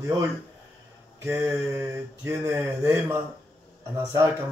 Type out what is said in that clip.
De hoy, que tiene edema, anasarca.